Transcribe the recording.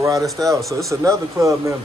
Rider Style. So it's another club member.